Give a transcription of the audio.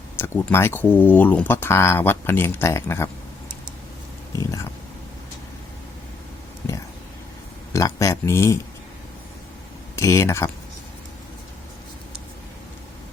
ตะกรุดไม้คูหลวงพ่อทาวัดพะเนียงแตกนะครับ นี่นะครับ เนี่ย หลักแบบนี้ เกนะครับ